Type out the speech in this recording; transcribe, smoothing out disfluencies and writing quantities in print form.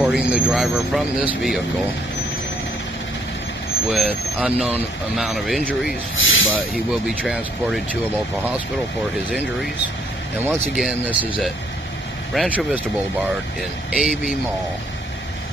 The driver from this vehicle with unknown amount of injuries, but he will be transported to a local hospital for his injuries. And once again, this is at Rancho Vista Boulevard in AV Mall.